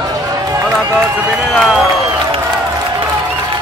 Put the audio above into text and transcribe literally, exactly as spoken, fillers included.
Hola a todos, Chupinera.